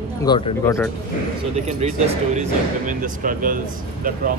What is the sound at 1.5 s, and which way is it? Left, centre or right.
Speech, centre.